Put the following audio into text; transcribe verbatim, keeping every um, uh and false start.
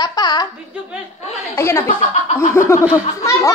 Pa. Ayan na, video.